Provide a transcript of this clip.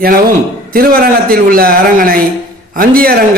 எனவும், திருவரங்கத்தில் உள்ள அரங்கனை அந்தியரங்க